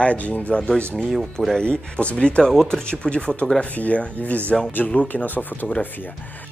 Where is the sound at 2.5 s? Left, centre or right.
Centre; by 4.4 s left.